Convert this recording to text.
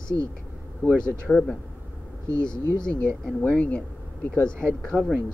Sikh who wears a turban. He's using it and wearing it because head coverings.